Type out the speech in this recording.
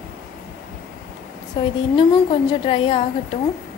So இது இன்னமும் கொஞ்சம் ட்ரை ஆகட்டும்.